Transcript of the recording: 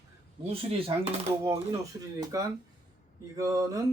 무수리 장윤도고 인호수리니까 이거는.